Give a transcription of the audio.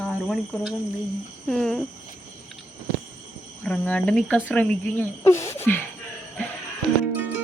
6 മണിക്കൂറൊക്കെ ഉണ്ട്. ഉറങ്ങാണ്ട് നിക്കാൻ ശ്രമിക്കും ഞാൻ.